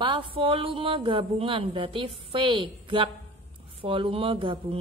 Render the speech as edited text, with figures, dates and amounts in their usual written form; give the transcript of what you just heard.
Volume gabungan berarti V gap, volume gabungan.